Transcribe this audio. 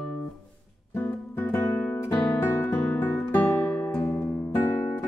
(no speech)